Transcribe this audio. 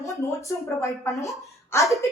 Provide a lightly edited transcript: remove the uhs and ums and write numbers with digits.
நோட்ஸும் provide பண்ணுவோம். அதுக்கு.